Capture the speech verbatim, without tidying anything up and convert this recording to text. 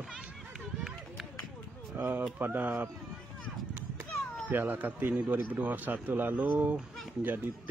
Uh, pada Piala Kartini dua ribu dua puluh satu lalu menjadi.